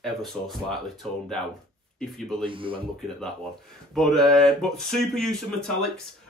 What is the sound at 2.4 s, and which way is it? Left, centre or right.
Speech, centre.